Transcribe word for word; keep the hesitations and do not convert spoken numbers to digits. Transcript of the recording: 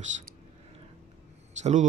Saludos.